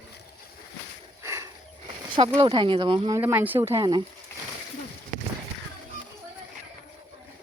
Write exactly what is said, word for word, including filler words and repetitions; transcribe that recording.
সবগুলো উঠাই নিয়ে যাবো, নইলে মানুষে উঠায় আনে।